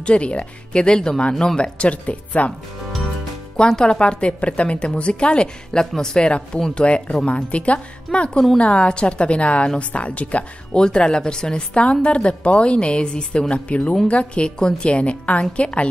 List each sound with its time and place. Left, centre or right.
0.0 s a woman's voice: left
3.5 s a woman's voice: centre
6.7 s a woman's voice: left
10.8 s a woman's voice: left